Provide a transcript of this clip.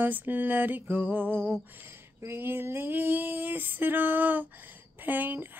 Let it go. Release it all. Pain.